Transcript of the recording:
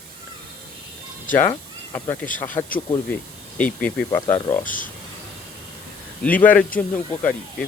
যা আপনাকে সাহায্য করবে এই পেঁপে পাতার রস। লিভারের জন্য উপকারী।